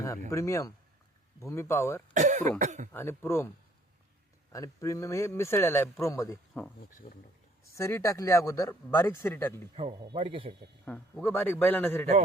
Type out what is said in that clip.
Premium, भूमी power प्रोम. आणि प्रोम आणि premium हे मिसळलेलं आहे प्रोम मध्ये. हो. सरी टाकली अगोदर, बारीक सरी टाकली. हो, बारीक सर टाकली. उगं बारीक बैलांना सरी टाकली.